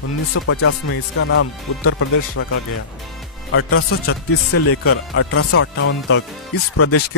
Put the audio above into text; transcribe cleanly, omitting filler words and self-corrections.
1950 में इसका नाम उत्तर प्रदेश रखा गया। 1836 से लेकर 1858 तक इस प्रदेश के।